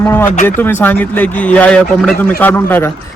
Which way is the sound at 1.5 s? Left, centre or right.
Centre.